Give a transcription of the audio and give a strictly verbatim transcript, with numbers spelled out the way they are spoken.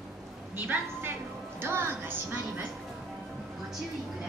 にばん線ドアが閉まります。ご注意ください。